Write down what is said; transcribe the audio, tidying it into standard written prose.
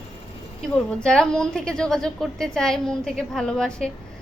কি বলবো, যারা মন থেকে যোগাযোগ করতে চায়, মন থেকে ভালোবাসে।